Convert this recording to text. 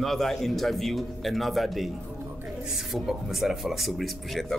Another interview, another day. Ok. Se for para começar a falar sobre esse projeto.